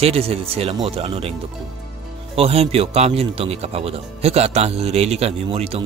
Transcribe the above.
Sede sede sela mo tiirii ano rengdoku. Ho hempyo kamjin tonge kapa bodo. Hiika atan hii rally ka memory tonge.